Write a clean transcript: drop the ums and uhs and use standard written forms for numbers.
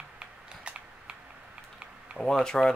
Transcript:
I want to try.